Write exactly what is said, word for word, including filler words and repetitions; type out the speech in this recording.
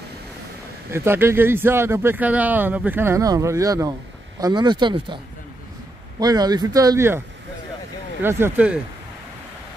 Está aquel que dice, ah, no pesca nada, no pesca nada. No, en realidad no. Cuando no está, no está. Bueno, a disfrutar del día. Gracias. Gracias a ustedes.